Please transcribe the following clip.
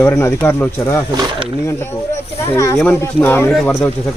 ఎవరైనా అధికారులు వచ్చారా? అసలు ఎన్ని గంటలకు, అంటే ఏమనిపించింది ఆ నైట్ వరద వచ్చేసరికి?